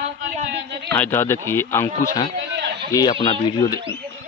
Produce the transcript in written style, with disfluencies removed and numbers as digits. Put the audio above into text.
इधर देखिए अंकुश हैं, ये अपना वीडियो।